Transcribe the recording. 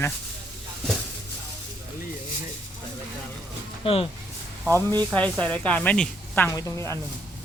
นะ เออ อ๋อมีใครใส่รายการไหมนี่ ตั้งไว้ตรงนี้อันหนึ่ง